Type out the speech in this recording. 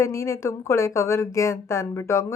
ನೀನೇ ತುಂಬ್ಕೊಳ್ಳೆ ಕವರ್ಗೆ ಅಂತ ಅಂದ್ಬಿಟ್ಟು. ಹಂಗೂ.